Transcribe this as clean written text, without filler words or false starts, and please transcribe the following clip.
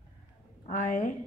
I.